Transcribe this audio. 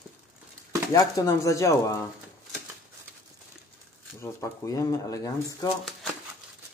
Jak to nam zadziała? Już odpakujemy elegancko.